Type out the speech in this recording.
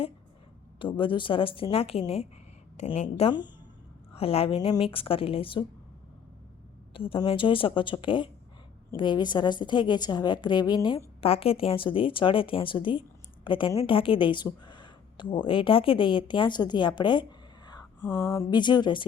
તો બધું સરસથી નાખીને તેને એકદમ હલાવીને મિક્સ કરી લઈશું. તો તમે જોઈ શકો છો કે ગ્રેવી સરસથી થઈ ગઈ છે. હવે ગ્રેવીને પાકે ત્યાં સુધી, ચડે ત્યાં સુધી આપણે તેને ઢાંકી દઈશું. તો એ ઢાંકી દઈએ ત્યાં સુધી આપણે બીજી રેસીપી.